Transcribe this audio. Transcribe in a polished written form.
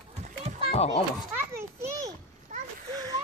Oh, almost.